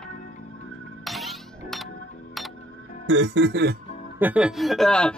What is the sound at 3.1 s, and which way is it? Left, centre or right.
Music, right.